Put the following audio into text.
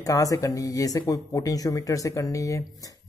कहाँ से करनी है, ये से कोई पोटेंशियोमीटर से करनी है।